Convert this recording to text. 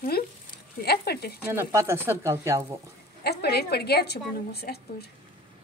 یِتھ پٲٹھۍ تہِ چھِ۔ مےٚ نہٕ پَتہ سٔرکَل کیٛاہ گوٚو۔ یِتھ پٲٹھۍ گیٹ چھِ بَنٲومٕژ، یِتھ پٲٹھۍ۔